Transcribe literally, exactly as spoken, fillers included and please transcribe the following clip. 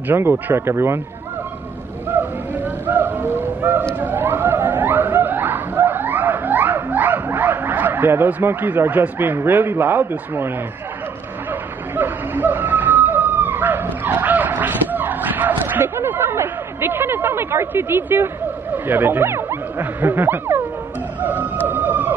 Jungle trek, everyone. Yeah, those monkeys are just being really loud this morning. They kind of sound like they kind of sound like R two D two. Yeah, they do.